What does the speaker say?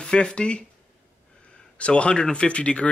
50. So 150 degree.